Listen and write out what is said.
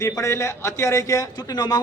પણ એટલે અત્યારે કે ચૂંટણીનો માહોલ.